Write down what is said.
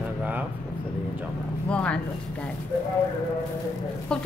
رفت، حوصله اینجا رفت. واقعا لطف کردی. خب.